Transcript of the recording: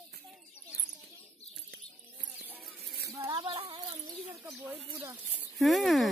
बड़ा बड़ा है मम्मी इधर का बोई पूरा।